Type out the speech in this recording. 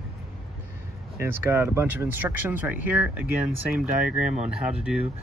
And it's got a bunch of instructions right here. Again, same diagram on how to do